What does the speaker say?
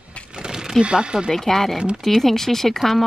You buckled the cat in. Do you think she should come